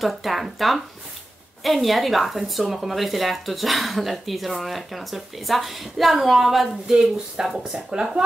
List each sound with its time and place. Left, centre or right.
0.0 s speech: centre